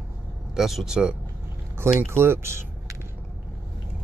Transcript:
That's what's up. Clean clips.